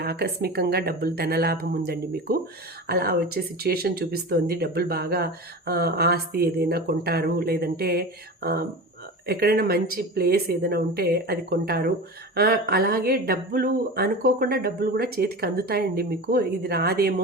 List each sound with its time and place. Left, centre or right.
0.0 s speech: right